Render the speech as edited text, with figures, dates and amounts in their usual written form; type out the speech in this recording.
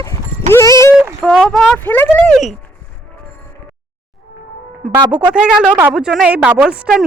এই বাবা, ফেলে দিলি। বাবু কোথায় গেল? বাবুর জন্য এই বাবলসটা।